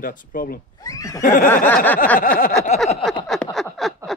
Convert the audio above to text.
That's a problem.